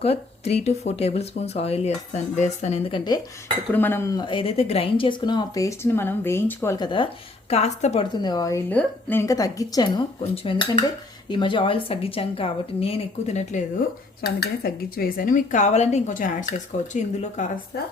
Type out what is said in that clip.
ఒక 3 to 4 tablespoons oil వేస్తాను. ఎందుకంటే ఇప్పుడు మనం ఏదైతే గ్రైండ్ చేసుకున్నామో ఆ పేస్ట్ని మనం వేయించుకోవాలి కదా, కాస్త పడుతుంది ఆయిల్. నేను ఇంకా తగ్గించాను కొంచెం, ఎందుకంటే ఈ మధ్య ఆయిల్స్ తగ్గించాను కాబట్టి నేను ఎక్కువ తినట్లేదు. సో అందుకనే తగ్గించి వేసాను. మీకు కావాలంటే ఇంకొంచెం యాడ్ చేసుకోవచ్చు. ఇందులో కాస్త.